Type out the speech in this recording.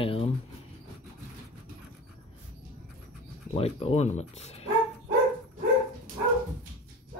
Down like the ornaments.